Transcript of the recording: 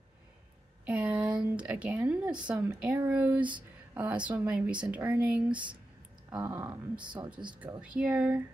And again, some arrows, some of my recent earnings. So I'll just go here.